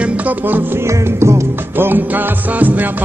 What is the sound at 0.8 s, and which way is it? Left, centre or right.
Music, right.